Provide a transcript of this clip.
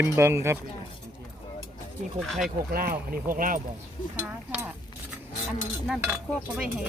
เบิงครับ มีโคกไทยโคกลาวอันนี้โคกลาวบอก ค่ะค่ะ อันนั่นก็โคกก็ไว้ให้